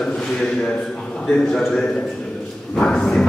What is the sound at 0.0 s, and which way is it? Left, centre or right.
A man's voice, centre.